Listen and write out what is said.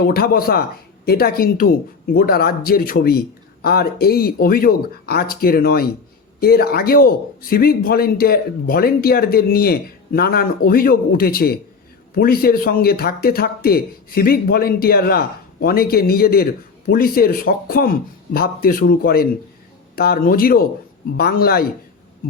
ওঠা বসা, এটা কিন্তু গোটা রাজ্যের ছবি। আর এই অভিযোগ আজকের নয়, এর আগেও সিভিক ভলেন্টিয়ারদের নিয়ে নানান অভিযোগ উঠেছে। পুলিশের সঙ্গে থাকতে থাকতে সিভিক ভলেন্টিয়াররা অনেকে নিজেদের পুলিশের সক্ষম ভাবতে শুরু করেন। তার নজিরও বাংলায়।